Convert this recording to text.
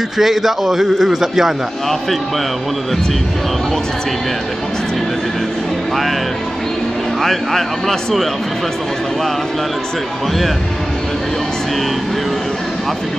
Who created that, or who was that behind that? I think one of the teams, boxing team, yeah, the boxing team, they did it. When I saw it for the first time, I was like, wow, that looks sick. But yeah, obviously, I think it